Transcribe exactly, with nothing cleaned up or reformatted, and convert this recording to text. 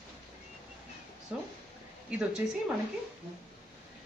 So ఇది వచ్చేసి మనకి.